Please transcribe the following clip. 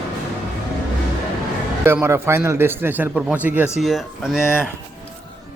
અમારા final destination પર પહોંચી ગયા છીએ અને.